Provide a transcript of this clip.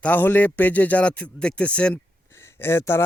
তাহলে পেজে যারা দেখতেছেন তারা।